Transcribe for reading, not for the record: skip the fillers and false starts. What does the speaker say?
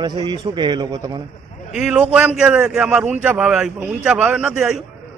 છે એ શું કહે એ લોકો તમને? એ લોકો એમ કહે છે કે અમારું ઊંચા ભાવે આવ્યું, પણ ઊંચા ભાવે નથી આવ્યું.